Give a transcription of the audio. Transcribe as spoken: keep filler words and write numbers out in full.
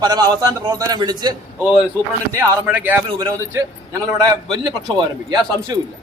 പരമ അവസാനത്തെ പ്രവർത്തനം വിളിച്ച് ഓ, സൂപ്രണ്ടിന്റെ ആറന്മുള ക്യാബിന് ഉപരോധിച്ച് ഞങ്ങളിവിടെ വലിയ പ്രക്ഷോഭം ആരംഭിക്കും. യാ സംശയവുമില്ല.